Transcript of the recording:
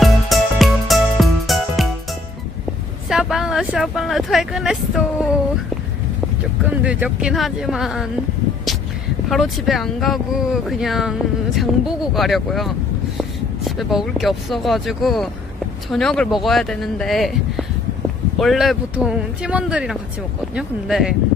下班了，下班了， 퇴근했어. 조금 늦었긴 하지만 바로 집에 안 가고 그냥 장 보고 가려고요. 집에 먹을 게 없어가지고 저녁을 먹어야 되는데 원래 보통 팀원들이랑 같이 먹거든요. 근데